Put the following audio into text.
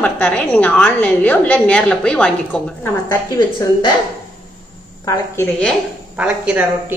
தரேன். நீங்கள் ஆன்லைன்லேயோ இல்லை நேரில் போய் வாங்கிக்கோங்க. நம்ம தட்டி வச்சுருந்த பழக்கீரை ரொட்டி.